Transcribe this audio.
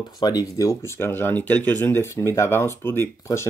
Pour faire des vidéos, puisque j'en ai quelques-unes de filmées d'avance pour des prochaines.